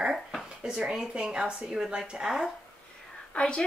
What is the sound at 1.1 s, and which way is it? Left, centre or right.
Speech, centre.